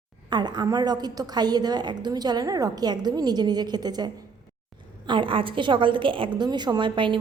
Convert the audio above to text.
আর আমার রকির তো খাইয়ে দেওয়া একদমই চলে না, রকি একদমই নিজে নিজে খেতে চায়। আর আজকে সকাল থেকে একদমই সময় পাইনি।